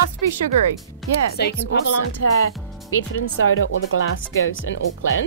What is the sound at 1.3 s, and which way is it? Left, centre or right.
Speech, left.